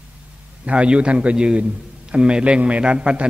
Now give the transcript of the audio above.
ถ้าอายุท่านก็ยืนท่านไม่เร่งไม่รัดพัฒ